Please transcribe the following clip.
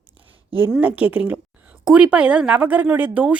என்ன கேட்குறீங்களோ, குறிப்பாக ஏதாவது நவகிரகங்களுடைய தோஷ.